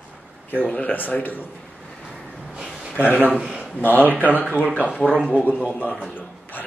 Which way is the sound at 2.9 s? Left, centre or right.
Left.